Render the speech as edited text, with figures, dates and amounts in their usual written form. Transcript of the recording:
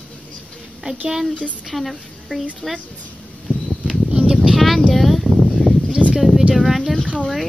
Again, this kind of bracelet. And the panda, I'm just going with a random color.